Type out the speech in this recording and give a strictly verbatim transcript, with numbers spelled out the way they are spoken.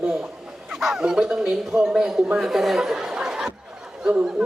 แม่ มึงไม่ต้องเน้นพ่อแม่กูมากก็ได้ ก็มึง